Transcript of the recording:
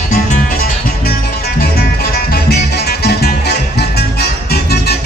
(no speech)